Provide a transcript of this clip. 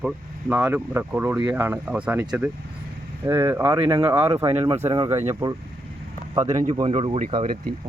നാലും റെക്കോർഡോടുകൂടിയാണ് അവസാനിച്ചത്. 6 ഫൈനൽ മത്സരങ്ങൾ കഴിഞ്ഞപ്പോൾ 15 പോയിന്റോടുകൂടി കവരത്തി.